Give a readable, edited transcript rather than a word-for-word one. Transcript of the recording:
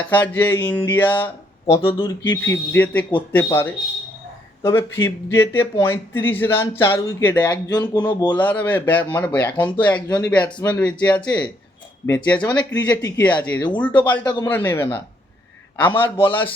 দেখার যে ইন্ডিয়া কতদূর কি ফিফথ ডেতে করতে পারে। তবে ফিফথ ডেতে 35 রান 4 উইকেট, একজন কোনো বোলার, মানে এখন তো একজনই ব্যাটসম্যান বেঁচে আছে মানে ক্রিজে টিকে আছে, উল্টো পাল্টা তোমরা নেবে না। আমার বলার।